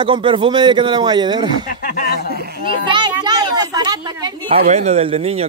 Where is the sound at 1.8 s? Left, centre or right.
Left.